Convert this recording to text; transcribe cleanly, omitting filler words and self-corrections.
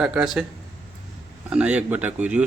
બટાકા છે અને એક બટાકું રહ્યું.